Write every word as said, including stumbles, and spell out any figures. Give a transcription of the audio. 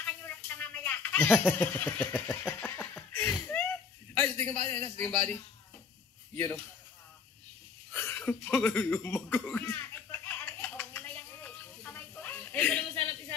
Kanyulap ka mamaya. Ay, sa tingin body, sa tingin body. Yun o. Ay, pala masarap isa.